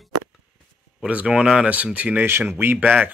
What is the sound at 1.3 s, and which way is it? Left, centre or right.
Speech, centre.